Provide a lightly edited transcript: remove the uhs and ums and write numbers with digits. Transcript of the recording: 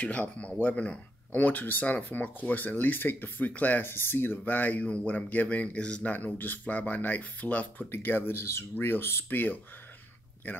You to hop on my webinar. I want you to sign up for my course and at least take the free class to see the value in what I'm giving. This is not no just fly-by-night fluff put together. This is real spiel. And